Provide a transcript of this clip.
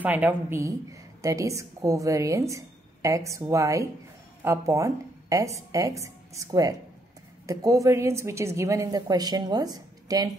Find out B, that is covariance xy upon Sx square. The covariance which is given in the question was 10.